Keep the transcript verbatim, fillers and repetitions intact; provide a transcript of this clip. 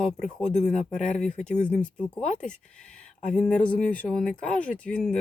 Приходили на перерві, хотіли з ним спілкуватись, а він не розумів, що вони кажуть. Він.